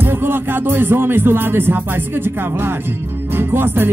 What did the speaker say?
Vou colocar dois homens do lado desse rapaz. Fica de cá, Vlad. Encosta ali.